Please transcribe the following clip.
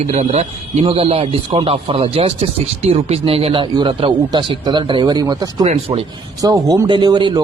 ಅಂದ್ರೆ ನಿಮಗೆಲ್ಲ discount offer ಅದ. ಜಸ್ಟ್ 60 ರುಪೀಸ್ನಾಗೆಲ್ಲ ಇವ್ರ ಹತ್ರ ಊಟ ಸಿಗ್ತದ ಡ್ರೈವರಿಗೆ ಮತ್ತು ಸ್ಟೂಡೆಂಟ್ಸ್ಗಳಿಗೆ. So home delivery.